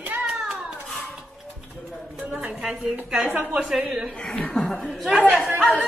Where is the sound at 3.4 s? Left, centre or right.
Right.